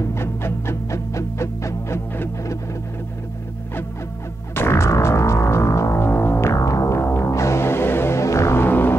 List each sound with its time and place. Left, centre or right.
0.1 s music: left
4.6 s music: left
6.5 s music: left
7.0 s music: left